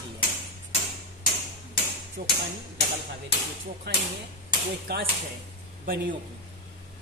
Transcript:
है। चोखानी डबल हवेली, जो चोखानी है वो एक कास्ट है बनियों की।